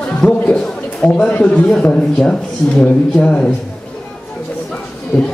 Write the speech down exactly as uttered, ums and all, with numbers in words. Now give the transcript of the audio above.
Donc, on va applaudir bah, Lucas, si euh, Lucas est, est